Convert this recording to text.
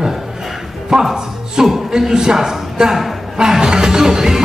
Forza, su, entusiasmo, dai, vai, su.